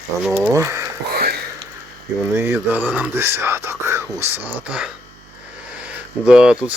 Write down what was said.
Ану. І вони її дали нам десяток. Вусата. Да, тут.